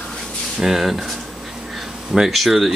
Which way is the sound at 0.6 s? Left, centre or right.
Centre.